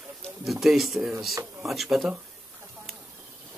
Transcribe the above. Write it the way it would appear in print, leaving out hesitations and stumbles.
The taste is much better.